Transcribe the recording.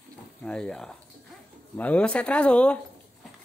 Aí, ó. Mas você atrasou.